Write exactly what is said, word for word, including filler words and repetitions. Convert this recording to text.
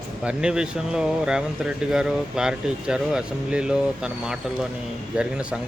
బన్నీ విషయంలో రేవంత్ రెడ్డి గారు క్లారిటీ ఇచ్చారు. అసెంబ్లీలో తన మాటల్లోని జరిగిన సంఘ.